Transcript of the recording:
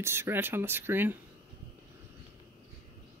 Scratch on the screen.